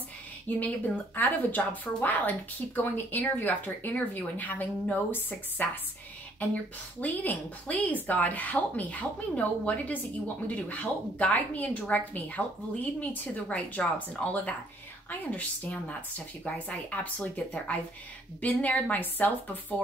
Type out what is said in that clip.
You may have been out of a job for a while and keep going to interview after interview and having no success. And you're pleading, please, God, help me. Help me know what it is that you want me to do. Help guide me and direct me. Help lead me to the right jobs and all of that. I understand that stuff, you guys. I absolutely get there. I've been there myself before.